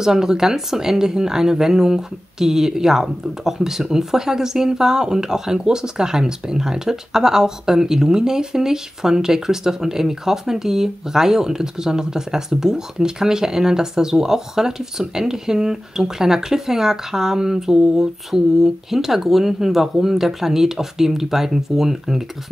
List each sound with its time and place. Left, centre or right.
0.0 s speech: centre